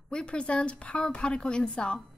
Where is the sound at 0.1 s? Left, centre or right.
Left.